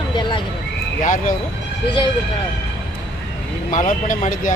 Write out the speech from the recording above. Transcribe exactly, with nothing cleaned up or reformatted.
ನಮ್ದೆಲ್ಲ ಆಗಿರೋದು. ಯಾರು ಅವರು? ವಿಜಯ್ ಗುಡ್ಡಾಳ್. ಈಗ ಮಾಲಾರ್ಪಣೆ ಮಾಡಿದ್ದು.